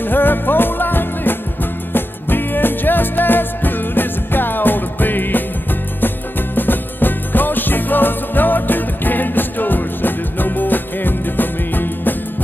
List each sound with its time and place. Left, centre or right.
0.0 s music: left